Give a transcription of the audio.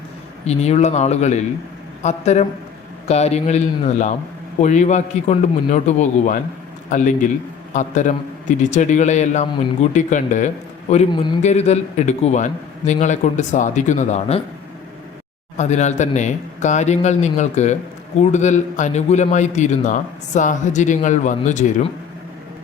ഇനിയുള്ള നാളുകളിൽ അത്തരം കാര്യങ്ങളിൽ നിന്നെല്ലാം ഒഴിവാക്കിക്കൊണ്ട് മുന്നോട്ട് പോകുവാൻ, അല്ലെങ്കിൽ അത്തരം തിരിച്ചടികളെയെല്ലാം മുൻകൂട്ടി കണ്ട് ഒരു മുൻകരുതൽ എടുക്കുവാൻ നിങ്ങളെക്കൊണ്ട് സാധിക്കുന്നതാണ്. അതിനാൽ തന്നെ കാര്യങ്ങൾ നിങ്ങൾക്ക് കൂടുതൽ അനുകൂലമായി തീരുന്ന സാഹചര്യങ്ങൾ വന്നു ചേരും.